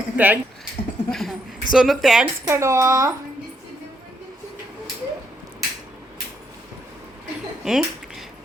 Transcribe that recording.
Thanks Sonu, thanks ಕಣೋ. ಹ್ಞೂ.